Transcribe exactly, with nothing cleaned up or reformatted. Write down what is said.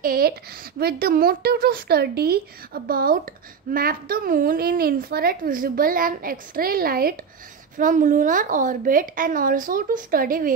Eight with the motive to study about map the moon in infrared, visible and X-ray light from lunar orbit and also to study.